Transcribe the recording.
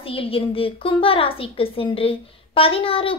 இருந்து கும்ப ராசிக்கு சென்று 16.